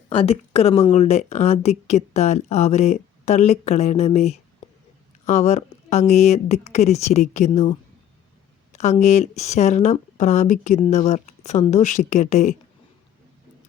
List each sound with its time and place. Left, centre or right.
0.1 s speech: left